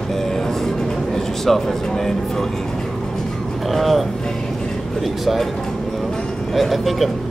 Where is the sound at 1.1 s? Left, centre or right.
Centre.